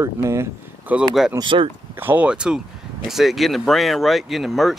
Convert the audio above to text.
Man, cause I got them shirt hard too. And said getting the brand right, getting the merch.